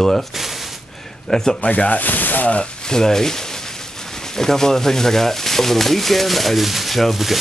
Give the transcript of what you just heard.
Lift. That's something I got today. A couple of things I got over the weekend I didn't show because